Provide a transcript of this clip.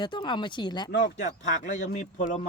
ดี๋ยวต้องเอามาฉีดแล้ว นอกจากผักแล้วยังมีผลไม้